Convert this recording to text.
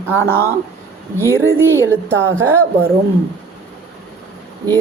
ஆனால் இறுதி எழுத்தாக வரும்.